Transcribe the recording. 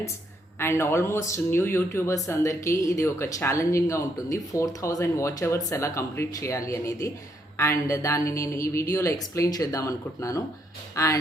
And almost new YouTubers అందరికీ ఇది ఒక ఛాలెంజింగ్గా ఉంటుంది, 4000 వాచ్ అవర్స్ ఎలా కంప్లీట్ చేయాలి అనేది. అండ్ దాన్ని నేను ఈ వీడియోలో ఎక్స్ప్లెయిన్ చేద్దాం అనుకుంటున్నాను. అండ్.